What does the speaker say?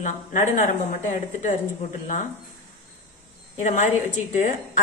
நடுநரம்பை மட்டும் எடுத்துட்டு அரிஞ்சு போட்டுடலாம். இதை மாதிரி வச்சுக்கிட்டு.